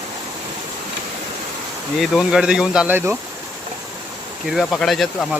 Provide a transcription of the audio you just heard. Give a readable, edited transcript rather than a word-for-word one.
हे दोन गडदे घेऊन चाललाय तो, किरव्या पकडायच्यात आम्हाला.